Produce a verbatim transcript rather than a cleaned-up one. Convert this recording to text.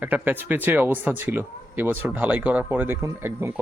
একটা প্যাচপ্যাচে অবস্থা ছিল। এবছর ঢালাই করার পরে দেখুন একদম।